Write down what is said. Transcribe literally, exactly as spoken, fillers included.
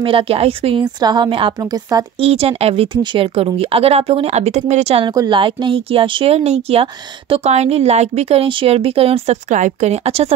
मेरा क्या एक्सपीरियंस रहा, मैं आप लोगों के साथ each and everything share करूँगी। अगर आप लोगों ने अभी तक मेरे चैनल को लाइक नहीं किया, शेयर नहीं किया, तो काइंडली लाइक भी करें, शेयर भी करें और सब्सक्राइब करें। अच्छा।